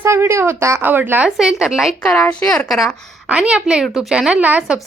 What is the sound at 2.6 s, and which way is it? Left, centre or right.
Speech, centre.